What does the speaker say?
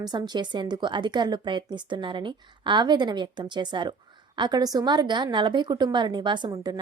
ధ్వంసం చేసేందుకు అధికారులు ప్రయత్నిస్తున్నారని ఆవేదన వ్యక్తం చేశారు. అక్కడ సుమారుగా 40 కుటుంబాలు నివాసం ఉంటున్నాయి.